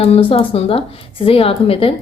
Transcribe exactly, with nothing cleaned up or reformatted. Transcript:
Yanınızda aslında size yardım eden.